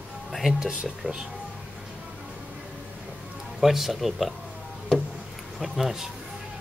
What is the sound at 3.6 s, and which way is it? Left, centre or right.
Speech, centre.